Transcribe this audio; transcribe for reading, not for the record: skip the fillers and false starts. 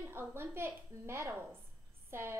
Olympic medals. So